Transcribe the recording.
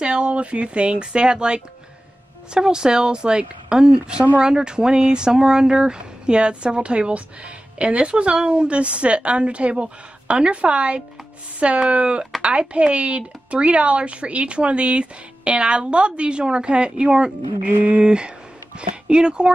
Sale on a few things. They had like several sales, like some were under 20, some were under, yeah, several tables. And this was on this under table, under 5. So I paid $3 for each one of these, and I love these unicorns.